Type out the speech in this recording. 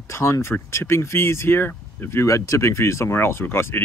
Ton for tipping fees here. If you had tipping fees somewhere else, it would cost